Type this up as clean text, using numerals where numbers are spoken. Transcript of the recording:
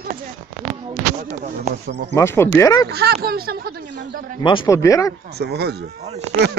Masz podbierak? Aha, bo mi samochodu nie mam, dobra. Masz podbierak? W samochodzie.